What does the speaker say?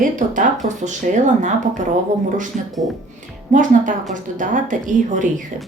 Та просушила на паперовому рушнику. Можна також додати і горіхи.